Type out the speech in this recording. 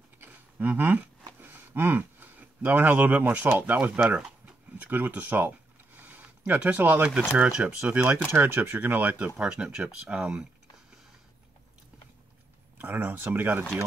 That one had a little bit more salt. That was better. It's good with the salt. Yeah, it tastes a lot like the Terra chips. So if you like the Terra chips, you're going to like the parsnip chips. I don't know. Somebody got a deal.